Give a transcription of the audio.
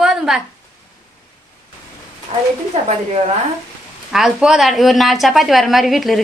போதும்பா. அது எத்தனை சப்பாத்தி வரும்? அது போதும், ஒரு 4 சப்பாத்தி வர மாதிரி வீட்டில்.